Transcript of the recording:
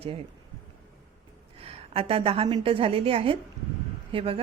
आहे. आता 10 मिनटं झालेली आहेत. हे बघा.